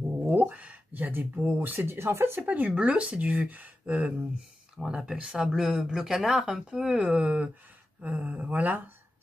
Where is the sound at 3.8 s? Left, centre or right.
Right.